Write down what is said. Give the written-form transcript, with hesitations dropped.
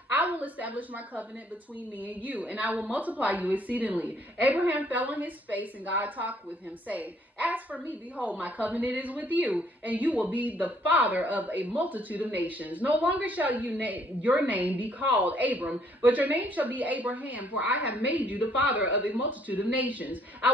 I will establish my covenant between me and you, and I will multiply you exceedingly. Abraham fell on his face, and God talked with him, saying, As for me, behold, my covenant is with you, and you will be the father of a multitude of nations. No longer shall your name be called Abram, but your name shall be Abraham, for I have made you the father of a multitude of nations. I